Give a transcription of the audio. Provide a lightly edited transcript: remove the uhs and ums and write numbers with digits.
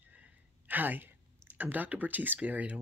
Hi, I'm Dr. Bertice Berry, and